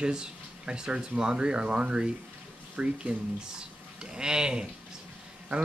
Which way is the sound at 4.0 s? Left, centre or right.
Right.